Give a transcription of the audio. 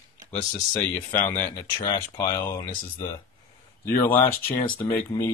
Let's just say you found that in a trash pile and this is your last chance to make mead.